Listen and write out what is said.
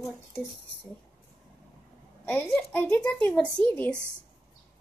What does this say? I did not even see this.